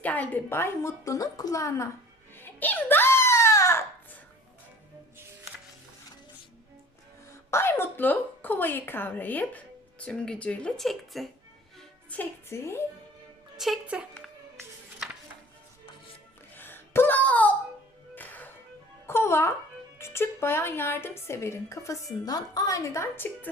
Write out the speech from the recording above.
Geldi Bay Mutlu'nun kulağına. İmdat! Bay Mutlu kovayı kavrayıp tüm gücüyle çekti. Çekti, çekti. Plop! Kova küçük bayan yardımseverin kafasından aniden çıktı.